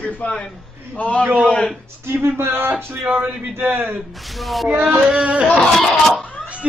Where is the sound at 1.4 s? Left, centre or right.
Left.